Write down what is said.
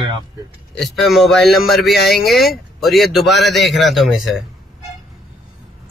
आपके। इस पे मोबाइल नंबर भी आएंगे और ये दोबारा देखना तुम इसे।